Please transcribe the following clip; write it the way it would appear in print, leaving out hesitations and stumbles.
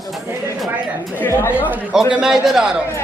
Okay, मैं इधर आ रहा हूँ।